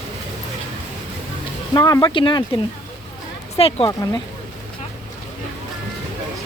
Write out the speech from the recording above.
น้องออมบ่กินนั่นติน ไส้กรอกนั่นไหม